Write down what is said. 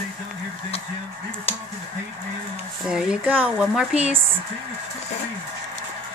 There you go. One more piece.